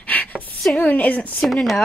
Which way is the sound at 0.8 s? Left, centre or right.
Left.